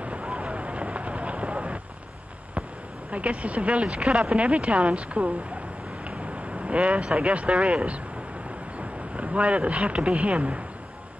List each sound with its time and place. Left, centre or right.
0.0 s vehicle: right
3.1 s speech: right